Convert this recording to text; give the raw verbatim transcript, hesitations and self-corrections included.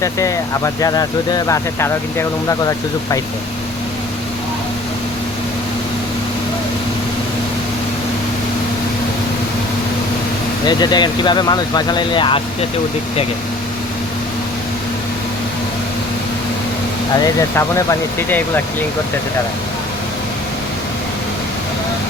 আবার যারা সৌদি আরবে আছে তারাও কিন্তু এখন উমরা করার সুযোগ পাইছে। এই যে দেখেন কিভাবে মানুষ মাসালাইলে আসতেছে ওদিক থেকে। আর এই যে সাবনের পানি ছিটে এগুলা ক্লিন করতেছে তারা।